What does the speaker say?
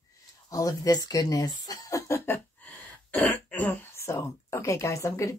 All of this goodness. So, okay, guys, I'm going to